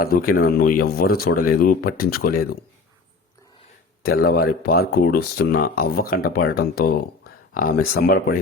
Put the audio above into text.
దూకిన నన్ను ఎవ్వరూ చూడలేదు, పట్టించుకోలేదు. తెల్లవారి పార్కు ఊడుస్తున్న అవ్వ కంటపడటంతో ఆమె సంబరపడి.